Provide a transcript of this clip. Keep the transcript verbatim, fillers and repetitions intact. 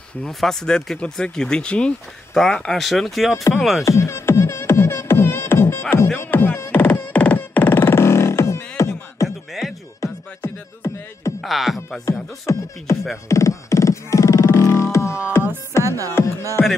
Não faço ideia do que aconteceu aqui. O Dentinho tá achando que é alto-falante. Mano, deu uma batida. É dos médios, mano. É do médio? As batidas é dos médios. Ah, rapaziada, eu sou cupim de ferro, né, mano? Nossa, não, não. Pera aí.